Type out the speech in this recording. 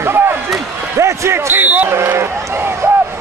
That's it, T.